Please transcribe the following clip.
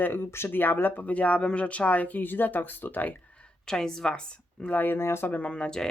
Przy diable powiedziałabym, że trzeba jakiś detoks tutaj. Część z Was. Dla jednej osoby, mam nadzieję.